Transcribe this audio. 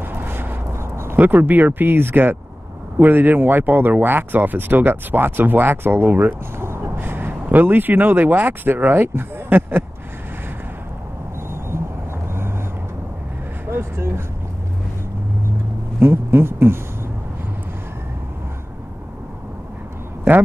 Look where BRP's got, where they didn't wipe all their wax off. It's still got spots of wax all over it. Well, at least you know they waxed it, right? Supposed to.